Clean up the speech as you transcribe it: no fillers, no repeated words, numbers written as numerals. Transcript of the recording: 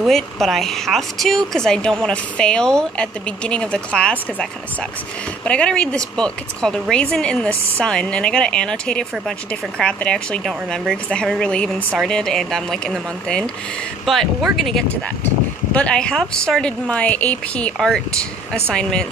It, but I have to because I don't want to fail at the beginning of the class because that kind of sucks. But I gotta read this book. It's called A Raisin in the Sun, and I gotta annotate it for a bunch of different crap that I actually don't remember because I haven't really even started and I'm like in the month end. But we're gonna get to that. But I have started my AP art assignment.